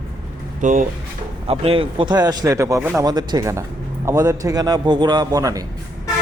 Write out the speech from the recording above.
তো আপনি কোথায় আসলে এটা পাবেন? আমাদের ঠিকানা বগুড়া বনানী।